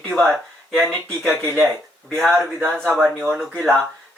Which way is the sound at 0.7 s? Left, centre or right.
Centre.